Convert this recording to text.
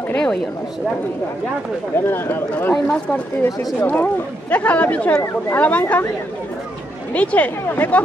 Creo yo, no sé. Hay más partidos y si no. Deja la biche a la banca. Biche, recoge.